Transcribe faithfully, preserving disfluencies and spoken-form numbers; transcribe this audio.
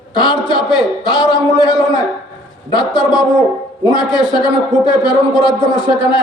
কার চাপে, কার আঙুলে হেলনে ডাক্তারবাবু উনাকে সেখানে কোর্টে প্রেরণ করার জন্য সেখানে।